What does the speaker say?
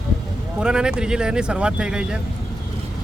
કોરોનાની ત્રીજી લહેરની શરૂઆત થઈ ગઈ છે.